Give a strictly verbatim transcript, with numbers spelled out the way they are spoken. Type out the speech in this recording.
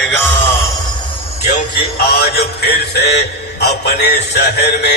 क्योंकि आज फिर से अपने शहर में।